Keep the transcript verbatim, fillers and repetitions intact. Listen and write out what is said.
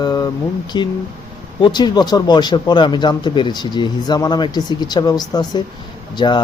মুমকিন পঁচিশ বছর বয়সের পরে আমি জানতে পেরেছি যে হিজামা নামে একটি চিকিৎসা ব্যবস্থা আছে, যা।